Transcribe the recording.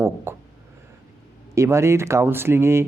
এবারের কাউন্সিলিংয়ে।